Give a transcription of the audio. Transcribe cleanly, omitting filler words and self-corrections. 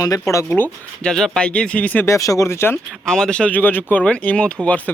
আমাদের প্রোডাক্টগুলো। যারা যারা পাইকারি থ্রি পিস নিয়ে ব্যবসা করতে চান, আমাদের সাথে যোগাযোগ করবেন ইমো, হোয়াটসঅ্যাপ।